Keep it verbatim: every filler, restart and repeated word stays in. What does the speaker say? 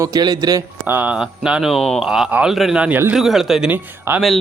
ಕೇಳಿದರೆ ನಾನು ಆಲ್ರೆಡಿ ನಾನು ಎಲ್ರಿಗೂ ಹೇಳ್ತಾ ಇದ್ದೀನಿ. ಆಮೇಲೆ.